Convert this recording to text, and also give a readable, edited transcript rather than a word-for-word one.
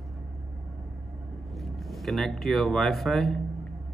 Connect your Wi-Fi.